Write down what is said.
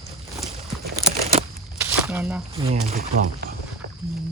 แม่นนะ แม่นถูกต้อง